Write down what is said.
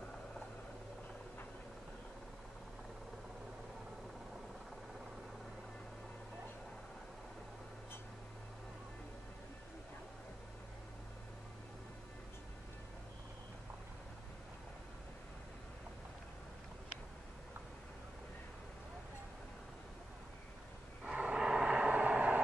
(no speech)